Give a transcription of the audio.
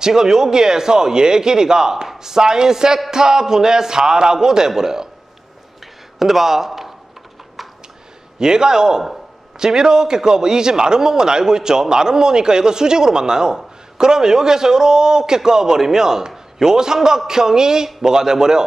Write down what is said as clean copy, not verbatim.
지금 여기에서 얘 길이가 사인 세타분의 4라고 돼버려요. 근데 봐. 얘가요. 지금 이렇게 그어버, 이 지금 마름모인 건 알고 있죠? 마름모니까 이거 수직으로 만나요. 그러면 여기에서 이렇게 그어버리면 요 삼각형이 뭐가 돼버려요?